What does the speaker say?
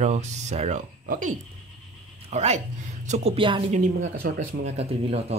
0. Okay. Alright. So, kopyahan ninyo ni mga kasortes, mga ka-3D Lotto.